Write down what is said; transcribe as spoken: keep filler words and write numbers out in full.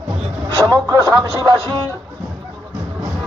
সমগ্র শামসিবাসী।